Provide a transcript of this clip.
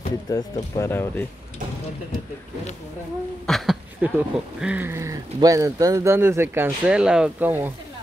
Quito esto para abrir. Bueno, entonces, ¿dónde se cancela o cómo?